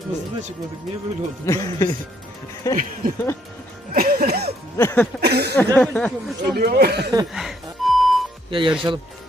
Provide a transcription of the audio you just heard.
Hızlı da çıkmadık. Niye böyle oldu? Gel yarışalım.